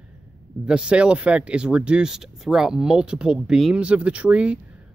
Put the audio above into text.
The sail effect is reduced throughout multiple beams of the tree.